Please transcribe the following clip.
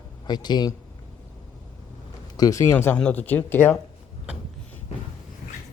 화이팅! 그 스윙 영상 하나 더 찍을게요.